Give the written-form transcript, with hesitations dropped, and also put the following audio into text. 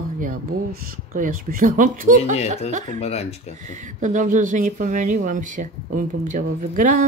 Jabłuszko, ja już myślałam tu. Nie, nie, to jest pomarańczka. To dobrze, że nie pomyliłam się, bo bym powiedziała wygrana.